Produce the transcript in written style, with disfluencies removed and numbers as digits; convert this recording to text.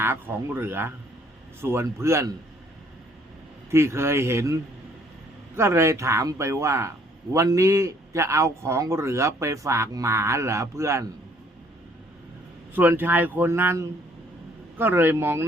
าของเหลือ ส่วนเพื่อน ที่เคยเห็น ก็เลยถามไปว่า วันนี้จะเอาของเหลือไปฝากหมาเหรอเพื่อน ส่วนชายคนนั้น ก็เลยมอง